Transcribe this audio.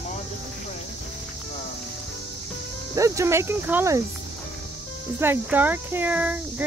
The Jamaican colors. It's like dark hair,